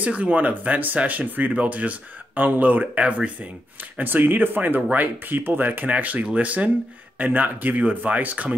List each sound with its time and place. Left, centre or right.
0.0 s speech: right